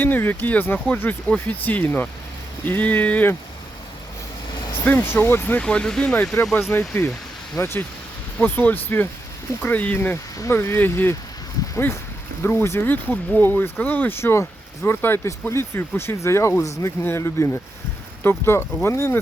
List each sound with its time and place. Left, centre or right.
0.0 s speech: left
4.7 s speech: left
5.5 s speech: centre
6.5 s speech: left
12.4 s speech: left